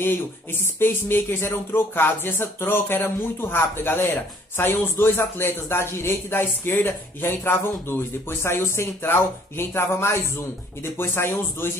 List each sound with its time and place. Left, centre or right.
0.0 s speech: left